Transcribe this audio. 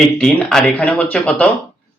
18, আর এখানে হচ্ছে কত?